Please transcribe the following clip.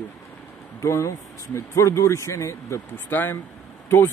Дойнов сме твърдо решени да поставим този